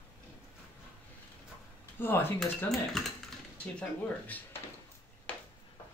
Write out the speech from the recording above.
Oh, I think that's done it. See if that works.